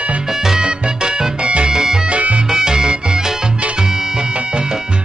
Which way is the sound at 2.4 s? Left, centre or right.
Centre.